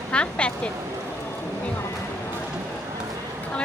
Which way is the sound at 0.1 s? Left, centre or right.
Centre.